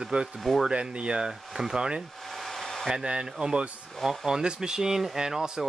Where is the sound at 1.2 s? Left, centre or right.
Right.